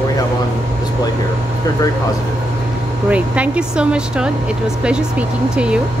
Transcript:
We have on display here. It's been very positive. Great. Thank you so much, Todd. It was a pleasure speaking to you.